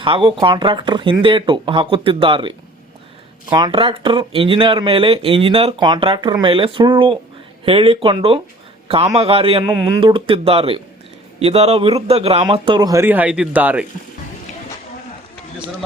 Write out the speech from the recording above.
ಹಾಗೂ ಕಾಂಟ್ರಾಕ್ಟರ್ ಹಿಂದೇಟು ಹಾಕುತ್ತಿದ್ದಾರೆ. ಕಾಂಟ್ರಾಕ್ಟರ್ ಇಂಜಿನಿಯರ್ ಮೇಲೆ, ಇಂಜಿನಿಯರ್ ಕಾಂಟ್ರಾಕ್ಟರ್ ಮೇಲೆ ಸುಳ್ಳು ಹೇಳಿಕೊಂಡು ಕಾಮಗಾರಿಯನ್ನು ಮುಂದೂಡುತ್ತಿದ್ದಾರೆ. ಇದರ ವಿರುದ್ಧ ಗ್ರಾಮಸ್ಥರು ಹರಿಹಾಯ್ದಿದ್ದಾರೆ. ಇಲ್ಲಿ ಸರ್.